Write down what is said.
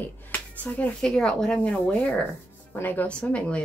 So I gotta figure out what I'm gonna wear when I go swimming later.